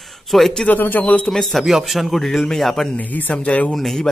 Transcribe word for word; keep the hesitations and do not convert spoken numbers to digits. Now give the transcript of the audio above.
सो, एक चीज बताना चाहूंगा दोस्तों, मैं सभी ऑप्शन को डिटेल में यहाँ पर नहीं समझाया हूँ, नहीं।